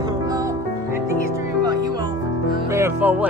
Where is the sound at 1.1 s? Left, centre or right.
Left.